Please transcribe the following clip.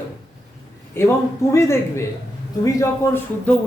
এবং তুমি দেখবে, তুমি যখন শুদ্ধ।